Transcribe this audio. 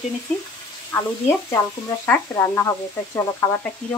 নিচ্ছি, আলু দিয়ে চাল কুমড়া শাক রান্না হবে। তাই চলো খাবারটা কীরকম।